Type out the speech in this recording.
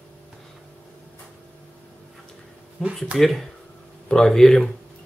Ну, теперь проверим.